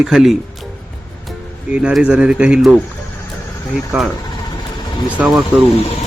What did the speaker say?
खाली येणारे जाणारे काही लोक काही काळ विसावा करून.